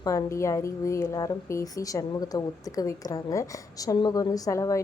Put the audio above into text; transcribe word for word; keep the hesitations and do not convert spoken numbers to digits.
பாண்டி, அறிவு எல்லாரும் பேசி சண்முகத்தை ஒத்துக்க வைக்கிறாங்க. சண்முகம் வந்து செலவாய்.